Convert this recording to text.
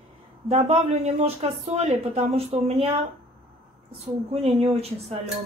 Добавлю немножко соли, потому что у меня сулугуни не очень соленый.